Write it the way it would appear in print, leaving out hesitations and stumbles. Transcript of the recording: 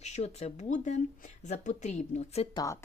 Якщо це буде за потрібно, цитата.